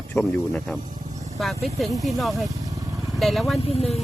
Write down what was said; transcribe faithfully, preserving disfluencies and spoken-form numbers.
ชมอยู่นะครับ ฝากไปถึงพี่น้องให้ได้รางวัลที่หนึ่ง